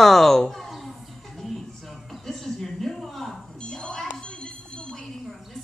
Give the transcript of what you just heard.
Gee, so this is your new office. Yeah, oh, actually, this is the waiting room. This